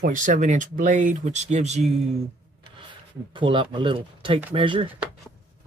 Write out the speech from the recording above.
0.7 inch blade, which gives you, pull out my little tape measure.